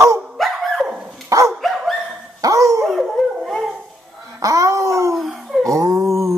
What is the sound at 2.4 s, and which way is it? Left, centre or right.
Dog, right.